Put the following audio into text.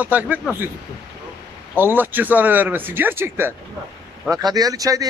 Takip etmiyor musun YouTube'da? Allah cezanı vermesin. Gerçekten. Bak Kadir Ali Çay.